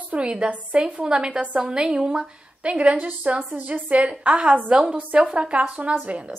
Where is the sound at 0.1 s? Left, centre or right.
Right.